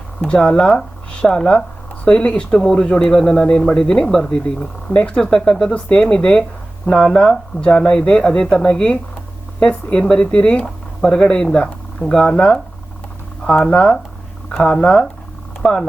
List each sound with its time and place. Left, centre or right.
0.3 s speech: centre